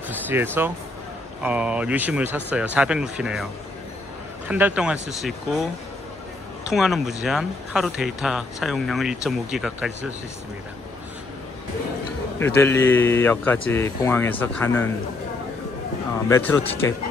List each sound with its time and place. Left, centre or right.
0.3 s speech: centre
4.5 s speech: centre
6.6 s speech: centre
12.4 s speech: centre
16.3 s speech: centre